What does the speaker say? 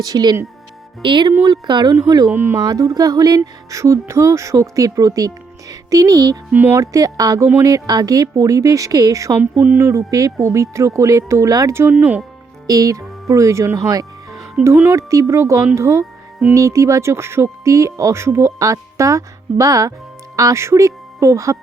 ছিলেন। এর মূল কারণ হল মা দুর্গা হলেন শুদ্ধ শক্তির প্রতীক। তিনি মর্তে আগমনের আগে পরিবেশকে সম্পূর্ণরূপে পবিত্র করে তোলার জন্য এর প্রয়োজন হয়। ধুনোর তীব্র গন্ধ নেতিবাচক শক্তি, অশুভ আত্মা বা আসরিক প্রভাব।